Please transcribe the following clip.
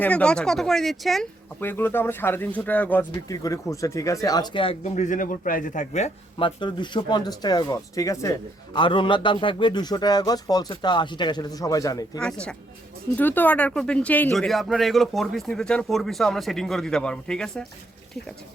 গজ কত করে দিচ্ছেন? আপু, এগুলো তো আমরা 350 টাকা গজ বিক্রি করি খুচরা, ঠিক আছে? আজকে একদম রিজনেবল প্রাইসে থাকবে, মাত্র 250 টাকা গজ, ঠিক আছে? আর রন্নার দাম থাকবে 200 টাকা গজ, ফলসেরটা 80 টাকা, সেটা তো সবাই জানে, ঠিক আছে? আচ্ছা, দ্রুত অর্ডার করবেন যেই নেবেন। যদি আপনারা এগুলো 4 পিস নিতে চান, 4 পিসও আমরা সেটিং করে দিতে পারবো, ঠিক আছে? ঠিক আছে।